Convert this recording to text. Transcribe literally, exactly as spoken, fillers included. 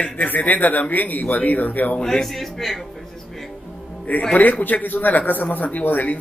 Del setenta también, igualito, queda muy bien. Sí, es Priego, pues es Priego. Eh, por ahí escuché que es una de las casas más antiguas de Lima.